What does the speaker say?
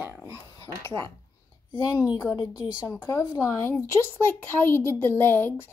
Down, like that. Then you got to do some curved lines, just like how you did the legs.